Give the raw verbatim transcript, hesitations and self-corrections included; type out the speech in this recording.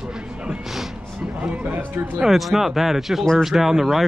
Poor bastard. Like, No, it's not that. It just wears down the rifle.